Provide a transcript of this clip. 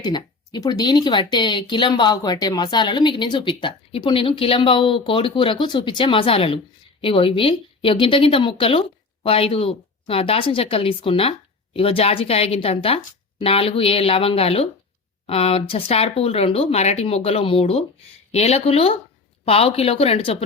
పెట్టిన. ఇప్పుడు దీనికి పట్టే కిలంబావుకు పట్టే మసాలాలు మీకు నేను చూపిస్తా. ఇప్పుడు నేను కిలంబావు కోడి కూరకు చూపించే మసాలాలు ఇగో ఇవి. ఇగో గింత గింత ముక్కలు 5 దాల్చిన చెక్కలు తీసుకున్నా. ఇగో జాజికాయ గింత అంతా, 4 లవంగాలు, స్టార్ పువ్వులు 2, మరాఠీ మొగ్గలు 3, ఏలకులు పావు కిలోకు 2 చొప్పున.